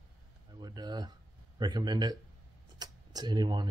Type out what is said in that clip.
I would recommend it to anyone.